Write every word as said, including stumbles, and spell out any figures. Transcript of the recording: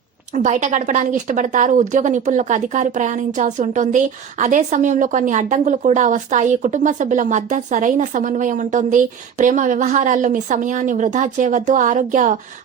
బయట గడపడానికి ఇష్టపడతారు. ఉద్యోగ నిపుణులకు అధికారి ప్రయాణించాల్సి ఉంటుంది. అదే సమయంలో కొన్ని అడ్డంకులు కూడా వస్తాయి. కుటుంబ సభ్యుల మధ్య సరైన సమన్వయం ఉంటుంది. ప్రేమ వ్యవహారాల్లో మీ సమయాన్ని వృధా చేయవద్దు. ఆరోగ్య.